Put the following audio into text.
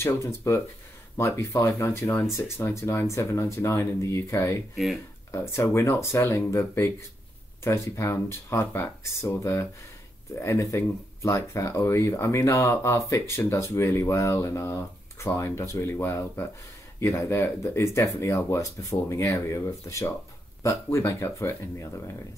Children's book might be 5.99, 6.99, 7.99 in the UK. Yeah. So we're not selling the big £30 hardbacks or the anything like that, or even, I mean, our fiction does really well and our crime does really well, but you know, it's definitely our worst performing area of the shop. But we make up for it in the other areas.